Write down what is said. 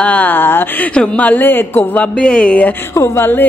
Maleko vabe ovale.